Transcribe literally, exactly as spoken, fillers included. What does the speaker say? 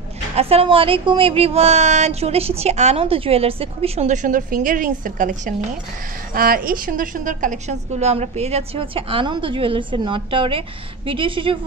আসসালামু আলাইকুম এভরিওয়ান, চলে এসেছি আনন্দ জুয়েলার্সে খুবই সুন্দর সুন্দর ফিঙ্গার রিংসের কালেকশন নিয়ে। আর এই সুন্দর সুন্দর কালেকশনসগুলো আমরা পেয়ে যাচ্ছি হচ্ছে আনন্দ জুয়েলার্সের নর্থ টাওয়ারে। ভিডিও শেষে।